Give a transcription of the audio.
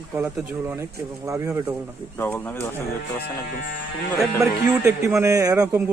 গলাতে ঝোল অনেক এবং লাভি হবে ডবল নাভি। ডবল নাভি দর্শক দেখতে পাচ্ছেন, একদম সুন্দর একবার কিউট একটি, মানে এরকম।